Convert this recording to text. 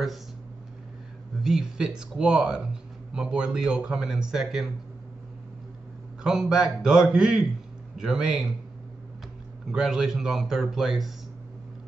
First. The Fit Squad. My boy Leo coming in second. Come back, Ducky. Jermaine, congratulations on third place.